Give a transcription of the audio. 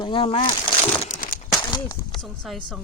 วยงามมาก อันนี้สงสัยสอง